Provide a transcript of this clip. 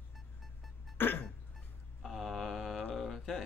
Okay.